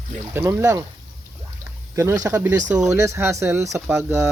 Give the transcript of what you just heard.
Yan, ganun lang. Ganun siya kabilis. So, less hassle sa pag